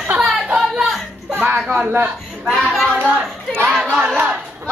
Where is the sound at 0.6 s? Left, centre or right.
Centre.